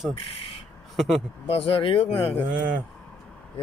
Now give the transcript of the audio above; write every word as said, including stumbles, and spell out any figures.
Базар юк, Да.